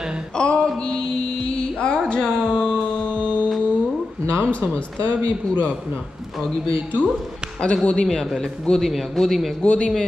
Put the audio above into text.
Oggy आ जाओ, नाम समझता है अभी पूरा अपना। ऑगी बेटू अच्छा गोदी में आ, पहले गोदी में आ, गोदी में, गोदी में।